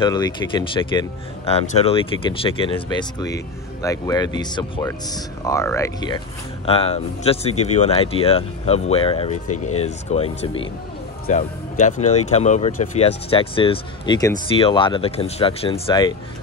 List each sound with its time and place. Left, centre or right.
0.0 s speech: centre